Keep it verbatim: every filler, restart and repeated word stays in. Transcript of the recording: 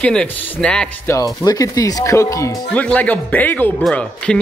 Speaking of snacks though, look at these cookies. Look like a bagel, bruh. Can